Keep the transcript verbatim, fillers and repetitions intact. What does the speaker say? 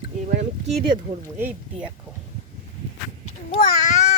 এবার আমি কি দিয়ে ধরবো, এই দেখো।